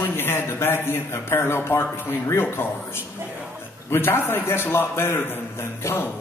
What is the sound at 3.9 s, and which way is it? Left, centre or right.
Speech, left.